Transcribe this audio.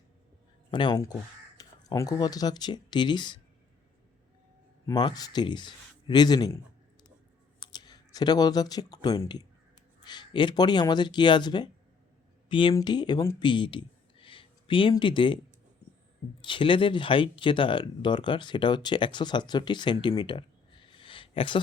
মানে অঙ্ক। অঙ্ক কত থাকছে? 30 মার্কস, 30। রিজনিং সেটা কত থাকছে? 20। এরপরই আমাদের কী আসবে? পিএমটি এবং পিইটি। পিএমটিতে ছেলেদের হাইট যেটা দরকার সেটা হচ্ছে 167 সেন্টিমিটার। 100।